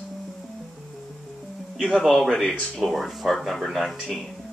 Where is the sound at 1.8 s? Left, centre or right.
Centre.